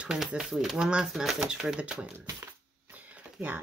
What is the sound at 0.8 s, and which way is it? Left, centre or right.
Speech, centre.